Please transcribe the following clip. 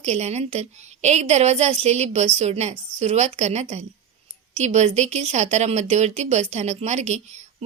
केल्यानंतर एक दरवाजा असलेली बस सोडण्यास सुरुवात करण्यात आली. ती बस देखील सातारा मध्यवर्ती बसस्थानक मार्गे.